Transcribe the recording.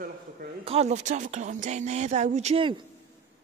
God, I'd love to have a climb down there though, would you?